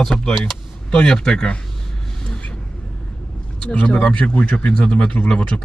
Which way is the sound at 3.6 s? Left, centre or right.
Left.